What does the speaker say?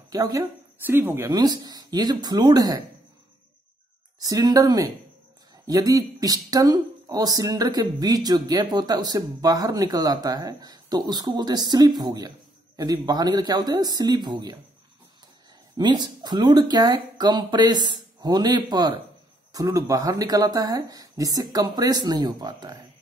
क्या हो गया? स्लिप हो गया। मीन्स ये जो फ्लूइड है सिलेंडर में, यदि पिस्टन और सिलेंडर के बीच जो गैप होता है उससे बाहर निकल आता है तो उसको बोलते हैं स्लिप हो गया। यदि बाहर निकल क्या होते हैं? स्लिप हो गया। मीन्स फ्लूइड क्या है, कंप्रेस होने पर फ्लूइड बाहर निकल आता है जिससे कंप्रेस नहीं हो पाता है।